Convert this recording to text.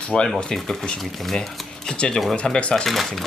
두 알 먹을 때 690이기 때문에 실제적으로는 340 먹습니다.